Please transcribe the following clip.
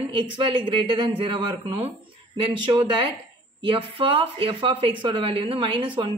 X value greater than ஜீரோவாக இருக்கணும். Then show that f of f of எக்ஸோட value வந்து மைனஸ் ஒன்.